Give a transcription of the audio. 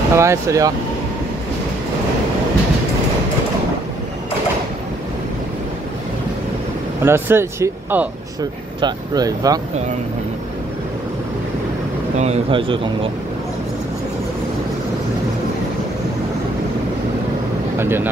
拜拜，16。我的4724在瑞芳，终于快速通过。很点。